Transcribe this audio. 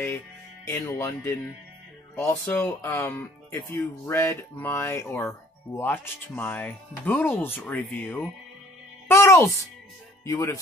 In London. Also, if you read my or watched my Boodles review, Boodles! You would have